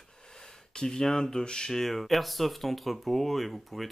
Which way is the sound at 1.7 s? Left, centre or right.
Centre.